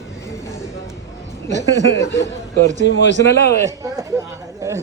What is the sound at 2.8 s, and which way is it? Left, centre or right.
Speech, left.